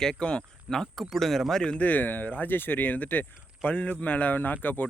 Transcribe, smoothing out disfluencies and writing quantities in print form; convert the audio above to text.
கேட்கவும் நாக்கு பிடுங்குற மாதிரி வந்து ராஜேஸ்வரி இருந்துட்டு பல்லு மேலே நாக்கை போட்டு.